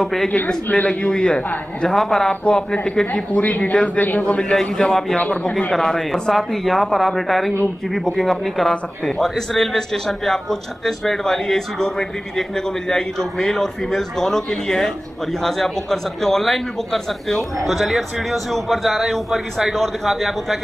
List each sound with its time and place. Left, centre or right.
0.0 s a man's voice: centre
0.7 s a man's voice: left
2.4 s a man's voice: centre
4.2 s a man's voice: centre
5.1 s speech: left
5.7 s a man's voice: centre